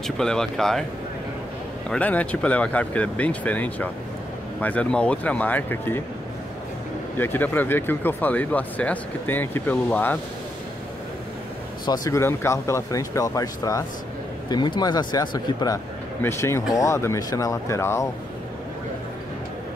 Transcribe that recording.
Tipo Elevacar. Na verdade não é tipo Elevacar, porque ele é bem diferente, ó. Mas é de uma outra marca aqui. E aqui dá pra ver aquilo que eu falei do acesso que tem aqui pelo lado. Só segurando o carro pela frente, pela parte de trás. Tem muito mais acesso aqui pra mexer em roda, mexer na lateral.